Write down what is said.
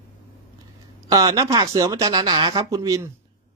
หน้าผากเสือมันจะหนาๆครับ คุณวิน